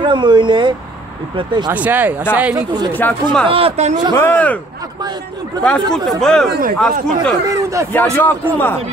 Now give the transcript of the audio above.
Rămâne, îi plătești tu. Așa e, așa e, Nicule. Și acum, Gata, nu bă, bă, ascultă, bă, ascultă. Iar eu acum.